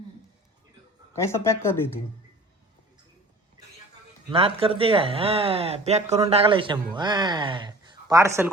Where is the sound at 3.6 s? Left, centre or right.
Centre.